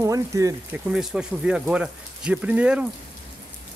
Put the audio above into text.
O ano inteiro, que começou a chover agora dia 1º.